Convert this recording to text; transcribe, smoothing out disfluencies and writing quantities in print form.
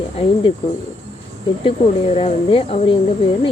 5க்கும் 8க்கும் உடையவராக வந்து அவர் எங்கே போயிருன்னா?